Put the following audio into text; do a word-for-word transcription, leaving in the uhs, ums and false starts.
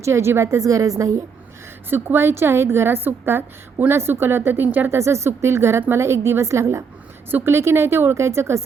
अजिबातच गरज नाही आहे. सुकवायचे आहेत, घरात सुकतात. उन्हात सुकवलं तर तीन चार तासात सुकतील, घरात मला एक दिवस लागला. सुकले की नाही ते ओळखायचं कसं?